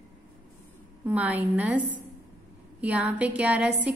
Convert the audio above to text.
Minus यहाँ पे क्या आ रहा है?